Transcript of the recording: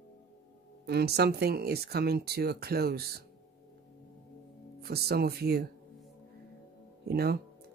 And something is coming to a close for some of you, you know.